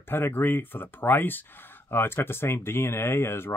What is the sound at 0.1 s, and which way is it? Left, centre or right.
Speech, left.